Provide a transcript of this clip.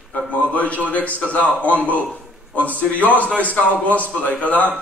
Как молодой человек сказал, он серьезно искал Господа, и когда